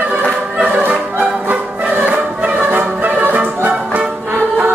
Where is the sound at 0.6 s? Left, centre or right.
Right.